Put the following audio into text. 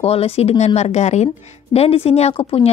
Kuolesi dengan margarin. Dan di sini aku punya